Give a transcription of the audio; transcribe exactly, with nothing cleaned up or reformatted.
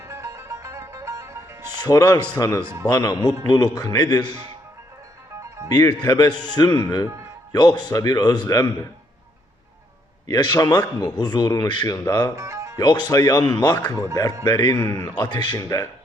Sorarsanız bana mutluluk nedir? Bir tebessüm mü yoksa bir özlem mi? Yaşamak mı huzurun ışığında yoksa yanmak mı dertlerin ateşinde?